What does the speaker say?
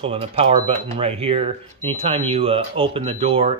And a power button right here. Anytime you open the door,